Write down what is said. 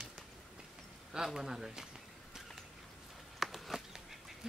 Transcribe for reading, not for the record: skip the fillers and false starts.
Ka va na rest.